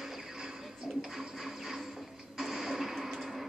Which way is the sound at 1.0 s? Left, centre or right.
Centre.